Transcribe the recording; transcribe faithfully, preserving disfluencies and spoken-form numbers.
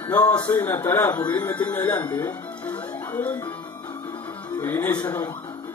No, soy una tarada porque quería meterme adelante, ¿eh? Uy. Que viene esa no.